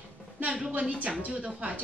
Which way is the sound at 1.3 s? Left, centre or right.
Right.